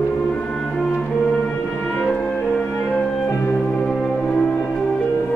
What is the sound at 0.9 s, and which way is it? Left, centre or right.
Music, centre.